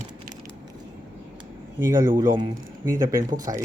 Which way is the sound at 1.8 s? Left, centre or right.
Centre.